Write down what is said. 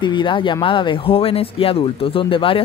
Actividad llamada de jóvenes y adultos, donde varias